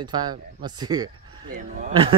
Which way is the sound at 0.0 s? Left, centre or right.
Centre.